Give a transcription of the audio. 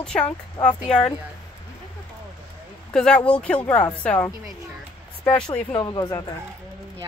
Chunk off the yard. Because that will kill Gruff, so. He made sure. Especially if Nova goes out there. Yeah.